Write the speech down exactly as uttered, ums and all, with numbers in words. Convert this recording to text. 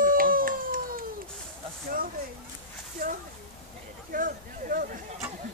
Go, baby. Go, baby. Go, go.